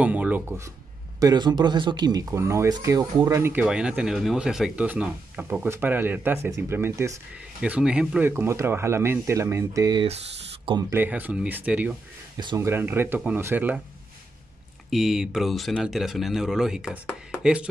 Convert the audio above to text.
Como locos. Pero es un proceso químico, no es que ocurran y que vayan a tener los mismos efectos, no. Tampoco es para alertarse, simplemente es un ejemplo de cómo trabaja la mente. La mente es compleja, es un misterio, es un gran reto conocerla y producen alteraciones neurológicas. Esto